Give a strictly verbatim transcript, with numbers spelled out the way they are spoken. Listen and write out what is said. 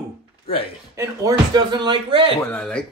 Right. And orange doesn't like red. Well, I like